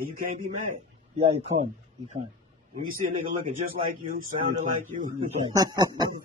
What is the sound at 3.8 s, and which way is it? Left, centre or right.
Speech, right.